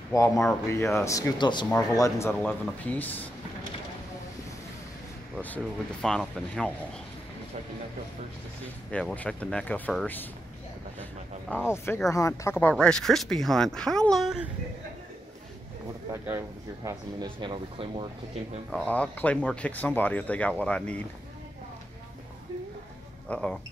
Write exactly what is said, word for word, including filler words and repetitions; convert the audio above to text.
Walmart, we uh, scooped up some Marvel Legends at eleven a piece. Let's see what we can find up in here. Check the NECA first to see. Yeah, we'll check the NECA first. Oh, figure hunt. Talk about Rice Krispie hunt. Holla. What if that guy over here has him in his hand? Are we Claymore kicking him? Oh, I'll Claymore kick somebody if they got what I need. Uh-oh.